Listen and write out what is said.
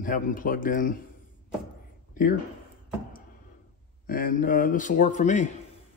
And have them plugged in here. And this will work for me.